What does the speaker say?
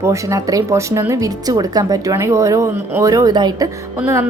Portion, അത്രയും portion ഒന്ന് വിരിച്ച് കൊടുക്കാൻ പറ്റുവാണെങ്കിൽ ഓരോ ഓരോ ഇതായിട്ട് ഒന്ന്.